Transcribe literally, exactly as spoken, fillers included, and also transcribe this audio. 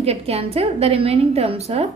Get cancelled. The remaining terms are.